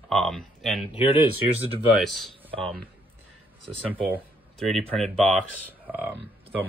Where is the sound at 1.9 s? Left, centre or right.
Centre.